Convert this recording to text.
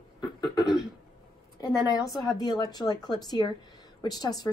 And then I also have the electrolyte clips here, which test for